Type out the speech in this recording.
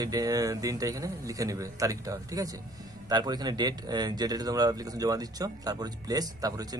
দিনটা এখানে লিখে নেবে, তারিখটা, ঠিক আছে। তারপর এখানে ডেট, যে ডেটে তোমরা অ্যাপ্লিকেশন জমা দিচ্ছ, তারপর হচ্ছে প্লেস, তারপর হচ্ছে।